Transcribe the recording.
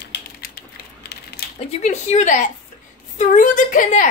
Like, you can hear that through the K'NEX.